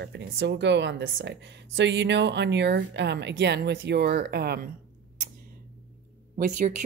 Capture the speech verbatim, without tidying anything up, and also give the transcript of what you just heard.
Sharpening. So we'll go on this side. So you know on your, um, again, with your, um, with your